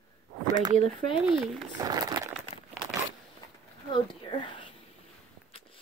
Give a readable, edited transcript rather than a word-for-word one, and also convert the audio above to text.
Regular Freddy's. Oh dear.